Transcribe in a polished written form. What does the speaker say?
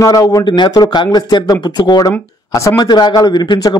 వంటి నేతలు కాంగ్రెస్ తీర్థం పుచ్చుకోవడం, అసమ్మతి రాగాలు వినిపించక.